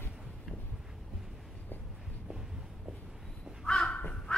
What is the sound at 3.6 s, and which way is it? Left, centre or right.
Crow, centre.